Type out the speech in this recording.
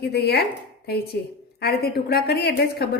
તૈયાર થઈ છે. આ રીતે ટુકડા કરીએ એટલે જ ખબર.